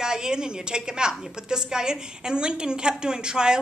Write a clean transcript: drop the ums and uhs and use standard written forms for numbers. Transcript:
Guy in and you take him out and you put this guy in. And Lincoln kept doing trial.